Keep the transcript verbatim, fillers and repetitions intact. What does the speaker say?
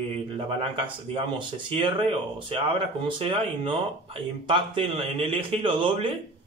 La palanca, digamos, se cierre o se abra, como sea, y no impacte en, en el eje y lo doble.